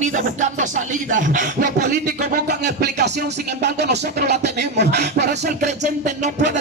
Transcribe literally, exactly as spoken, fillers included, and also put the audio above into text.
Buscando salida. Los políticos buscan explicación, sin embargo nosotros la tenemos. Por eso el creyente no puede.